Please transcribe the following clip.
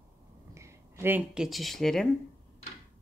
Renk geçişlerim.